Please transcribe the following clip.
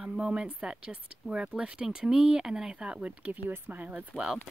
moments that just were uplifting to me and then I thought would give you a smile as well.